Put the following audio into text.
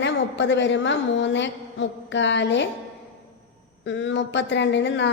30 വരുമ്പോൾ 3.75, 32-ന്.